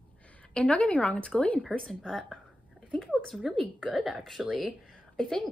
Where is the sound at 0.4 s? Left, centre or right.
Left.